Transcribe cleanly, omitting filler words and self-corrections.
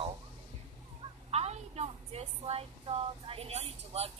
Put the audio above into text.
I don't dislike dogs. I Danielle used to love.